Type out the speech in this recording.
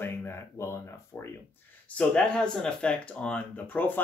That well enough for you. So that has an effect on the profile.